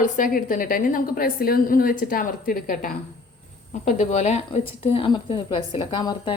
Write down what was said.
ബോൾസാക്കി എടുത്തിട്ടുണ്ട്. ഇനി നമുക്ക് പ്രസ്സിൽ ഒന്ന് വെച്ചിട്ട് അമർത്തി എടുക്കട്ടാ. അപ്പോൾ ഇതുപോലെ വെച്ചിട്ട് അമർത്തി, പ്രസ്സിലൊക്കെ അമർത്താൻ.